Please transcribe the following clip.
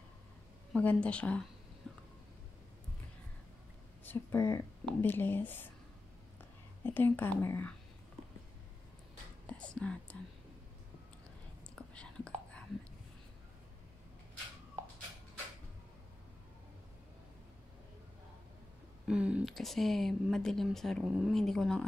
Maganda siya. Super bilis. Ito yung camera. Test natin. Hindi ko pa siya nagagamit. Kasi madilim sa room. Hindi ko lang